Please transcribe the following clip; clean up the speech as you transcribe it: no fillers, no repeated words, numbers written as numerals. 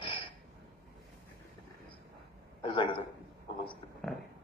አይዞህ አይዞህ። හරි.